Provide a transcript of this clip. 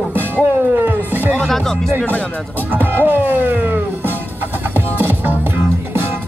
अब जान्छ, 20 मिनटमा जान्छ।